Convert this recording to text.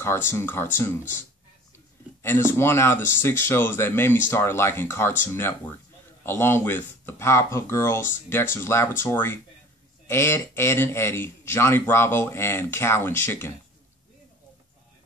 Cartoon Cartoons. And it's one out of the 6 shows that made me start liking Cartoon Network, along with The Powerpuff Girls, Dexter's Laboratory, Ed, Edd and Eddy, Johnny Bravo, and Cow and Chicken.